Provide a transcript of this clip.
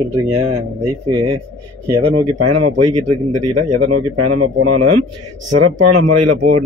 சொல்கிறீங்க? லைஃபு எதை நோக்கி பயணமாக போய்கிட்டு இருக்குன்னு தெரியல. எதை நோக்கி பயணமாக போனாலும் சிறப்பான முறையில்.